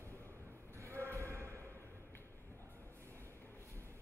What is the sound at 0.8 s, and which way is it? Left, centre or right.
Basketball bounce, right.